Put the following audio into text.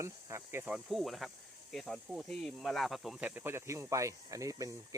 ครับเกสรผู้นะครับ เกสรผู้ที่มาลาผสมเสร็จเขาจะทิ้งลงไป อันนี้เป็นเก